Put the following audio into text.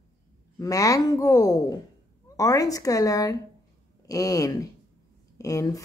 Mango, orange color. N. N.